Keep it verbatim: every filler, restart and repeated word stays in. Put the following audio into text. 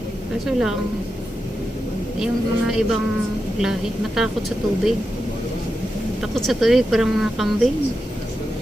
Kaso lang, yung mga ibang lahi, matakot sa tubig. Takot sa tubig, parang mga kambing.